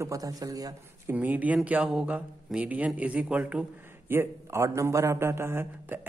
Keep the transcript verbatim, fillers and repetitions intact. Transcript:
तो पता चल गया कि मीडियन क्या होगा। Median is equal to, ये odd number of data है तो।